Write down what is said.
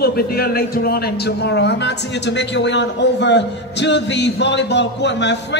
Will be there later on and tomorrow. I'm asking you to make your way on over to the volleyball court, my friend.